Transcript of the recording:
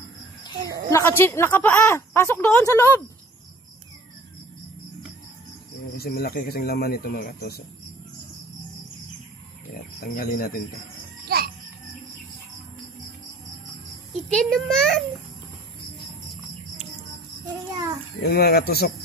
Nakapaa. Pasok doon sa loob. Kasi malaki kasing laman nito mga katusok. Kaya tanggalin natin to. Ito naman. Yung mga katusok.